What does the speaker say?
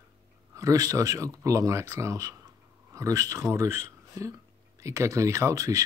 Rust is ook belangrijk trouwens. Rust, gewoon rust. Ik kijk naar die goudvissen.